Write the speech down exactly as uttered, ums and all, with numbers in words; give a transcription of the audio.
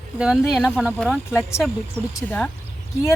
இதை வந்து என்ன பண்ண போகிறோம், கிளச்சை இப்படி பிடிச்சி தான் கியர்.